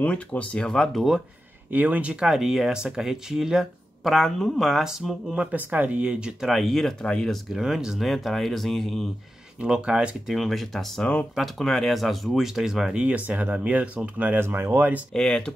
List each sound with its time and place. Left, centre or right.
0.0 s speech: left
0.7 s speech: centre
1.7 s speech: right
2.1 s speech: centre
5.3 s speech: centre
6.4 s speech: centre
7.4 s speech: centre
9.6 s speech: centre
10.2 s speech: centre
12.9 s speech: right
14.4 s speech: right
15.1 s speech: centre